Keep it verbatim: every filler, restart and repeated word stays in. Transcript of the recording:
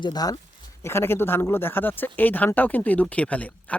যে ধান, এখানে কিন্তু ধানগুলো দেখা যাচ্ছে, এই ধানটাও কিন্তু ইঁদুর খেয়ে ফেলে। আর।